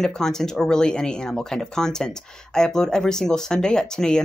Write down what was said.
Of content, or really any animal kind of content. I upload every single Sunday at 10 a.m.